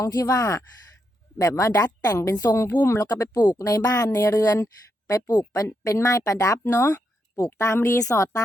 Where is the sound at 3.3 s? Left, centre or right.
Left.